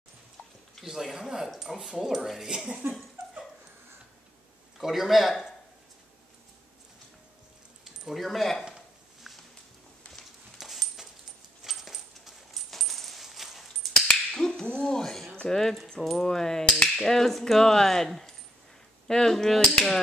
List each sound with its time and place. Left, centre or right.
0.8 s speech: centre
4.7 s a man's voice: centre
8.1 s a man's voice: centre
9.3 s a sound: centre
10.6 s a sound: centre
11.6 s coin: centre
14.0 s finger snapping: left
15.5 s speech: centre
19.6 s hammer: left